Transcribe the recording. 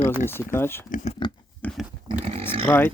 Серйозний сікач. Спрайт.